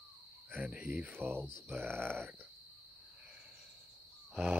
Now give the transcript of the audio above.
And he falls back.